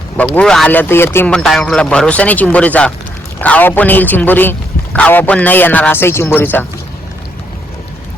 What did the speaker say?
बघू, आल्या तर येतील, पण टाइमला भरोसा नाही चिंबोरीचा. कावा पण येईल चिंबोरी, कावा पण नाही येणार, असंही चिंबोरीचा.